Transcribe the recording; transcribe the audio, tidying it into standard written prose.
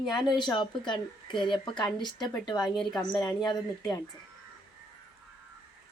ഞാനൊരു ഷോപ്പ് കയറിയപ്പോൾ കണ്ടിഷ്ടപ്പെട്ട് വാങ്ങിയൊരു കമ്മലാണ്. ഞാൻ അതൊന്ന് ഇട്ട് കാണിച്ചത്.